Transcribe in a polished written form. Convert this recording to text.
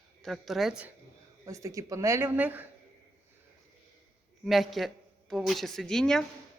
Тракторець. Ось такі панелі в них. М'яке плавуче сидіння.